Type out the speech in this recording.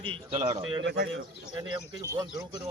ચલો હેડો. એને એમ કર્યું, ગોમ ભેળું કર્યું.